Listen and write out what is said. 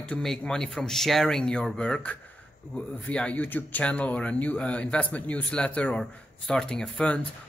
To make money from sharing your work via YouTube channel or a new investment newsletter or starting a fund.